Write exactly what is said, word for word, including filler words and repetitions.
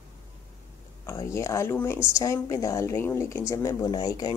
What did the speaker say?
और ये आलू मैं इस टाइम पे डाल रही हूँ, लेकिन जब मैं बुनाई करने।